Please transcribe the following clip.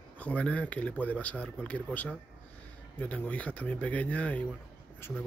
Jóvenes que le puede pasar cualquier cosa. Yo tengo hijas también pequeñas y bueno, es una